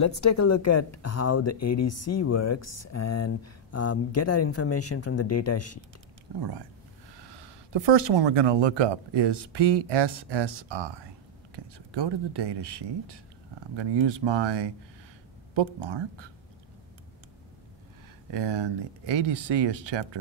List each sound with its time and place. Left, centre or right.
0.0 s speech: left
6.4 s speech: right
18.3 s speech: right